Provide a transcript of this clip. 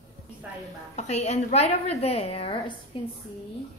Okay, and right over there, as you can see,